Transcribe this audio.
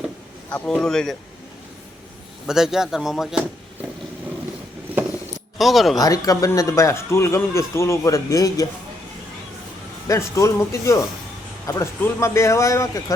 આપણું ઓલું લઈ લે. બધા ક્યાં? તાર મમ્મા ક્યાં? શું કરો? હારિકા બેનને તો ભાઈ આ સ્ટૂલ ગમી ગયું, સ્ટૂલ ઉપર જ બેસી ગયા. બેન, સ્ટૂલ મૂકી દો. આપણે સ્ટૂલમાં બે હવા આવ્યા કે?